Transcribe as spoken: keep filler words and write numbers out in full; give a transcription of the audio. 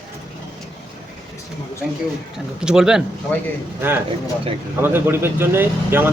Thank you. কিছু বলবেন? সবাইকে। হ্যাঁ, আমাদের গরিবের জন্যে যে আমাদের।